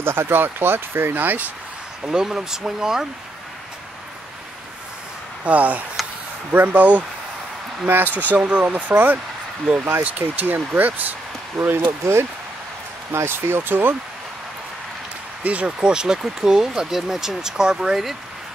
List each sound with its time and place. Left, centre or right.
0.0 s speech: right
2.0 s speech: centre
5.4 s speech: right
15.4 s speech: right